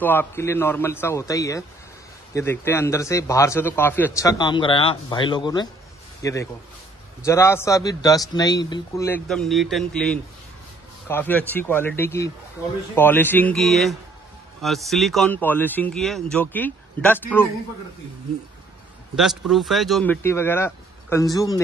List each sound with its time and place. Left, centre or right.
0.0 s a man's voice: centre
19.1 s speech: centre